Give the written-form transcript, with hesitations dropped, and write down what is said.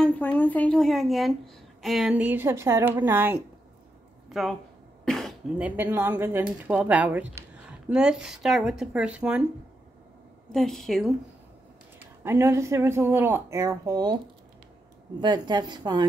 Wingless Angel here again, and these have sat overnight, so they've been longer than 12 hours. Let's start with the first one, the shoe. I noticed there was a little air hole, but that's fine.